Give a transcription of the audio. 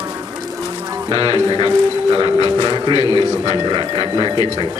บ้านนะครับ ตลาดนัดพระเครื่องเมืองสุพรรณตลาดอาร์ตมาร์เก็ตต่าง